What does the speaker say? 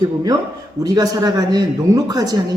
보면 우리가 살아가는 녹록하지 않은